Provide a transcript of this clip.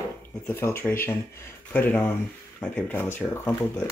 with the filtration, put it on. My paper towels here are crumpled, but